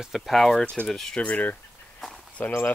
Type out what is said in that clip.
With the power to the distributor. So I know that's